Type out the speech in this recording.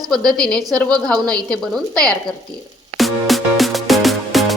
पद्धतीने सर्व घावणं इथे बनवून तयार करते.